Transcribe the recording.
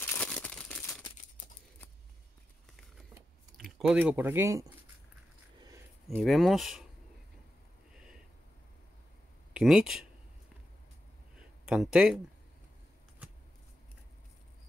El código por aquí. Y vemos Kimmich, Kanté.